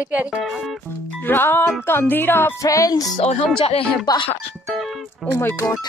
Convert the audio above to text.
प्यारे रात का अंधेरा फ्रेंड्स, और हम जा रहे हैं बाहर। ओ my God.